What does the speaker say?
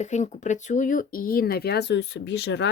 Тихенько працюю і нав'язую собі жира.